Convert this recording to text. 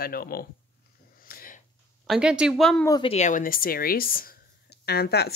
Normal. I'm going to do one more video in this series, and that's